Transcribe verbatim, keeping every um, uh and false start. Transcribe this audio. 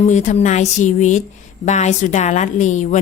มือทำนายชีวิต บายสุดารัตน์ลีวัน